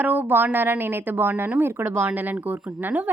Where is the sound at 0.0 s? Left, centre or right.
Right.